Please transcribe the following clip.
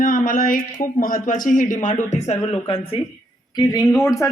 आम्हाला एक खूप महत्त्वाची ही डिमांड होती सर्व लोकांची की रिंग रोडचा.